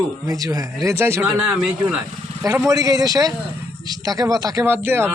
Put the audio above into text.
মেজু, হ্যাঁ, রেজাই ছোট। না না, মেজু নাই। একটা মরে গেছে সে, তাকে বাদ দিয়ে।